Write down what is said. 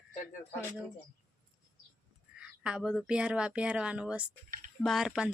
આ બધું પહેરવાનું વસ્તુ બહાર પણ.